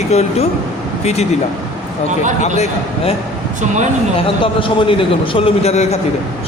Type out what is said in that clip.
Equal to PT দিলাম। ওকে, আমরা হ্যাঁ। সময় নির্ণয়। এখন তো আমরা সময় নির্ণয় করবো 16 মিটারের খাতিরে।